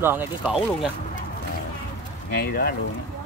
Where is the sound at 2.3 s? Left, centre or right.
Left.